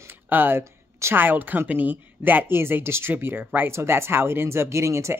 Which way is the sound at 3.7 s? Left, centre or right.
Right.